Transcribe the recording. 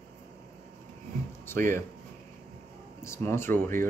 So yeah, this monster over here.